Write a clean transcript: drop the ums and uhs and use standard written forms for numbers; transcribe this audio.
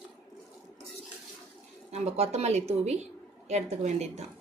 நம்ம கொத்தமல்லி தூவி எடுத்துக்க வேண்டியது தான்.